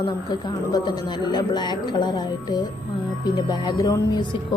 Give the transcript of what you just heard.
നമുക്ക് കാണുമ്പോൾ തന്നെ നല്ല ബ്ലാക്ക് കളറായിട്ട്, പിന്നെ ബാക്ക്ഗ്രൗണ്ട് മ്യൂസിക്കോ.